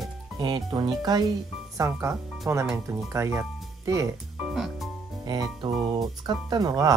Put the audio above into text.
2回参加、トーナメント2回やって、使ったのは、